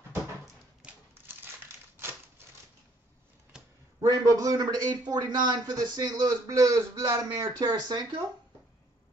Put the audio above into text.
Rainbow Blue number to 849 for the St. Louis Blues, Vladimir Tarasenko.